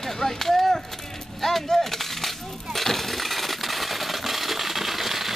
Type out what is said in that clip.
Right there, and this.